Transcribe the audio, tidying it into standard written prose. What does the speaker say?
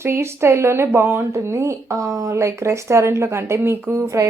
Street స్టైల్లోనే బాగుంటుంది, like రెస్టారెంట్లో కంటే. మీకు ఫ్రైడ్.